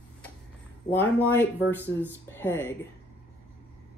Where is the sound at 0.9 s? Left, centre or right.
Centre.